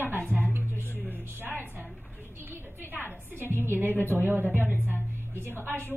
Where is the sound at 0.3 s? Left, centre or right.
Right.